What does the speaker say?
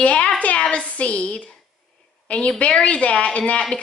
You have to have a seed, and you bury that, and that becomes